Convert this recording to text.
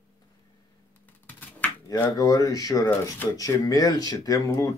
Я говорю еще раз, что чем мельче, тем лучше.